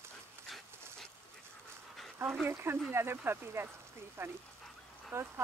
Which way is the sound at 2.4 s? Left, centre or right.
Right.